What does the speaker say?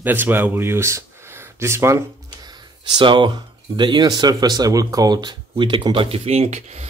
That's why I will use this one. So the inner surface I will coat with the conductive ink.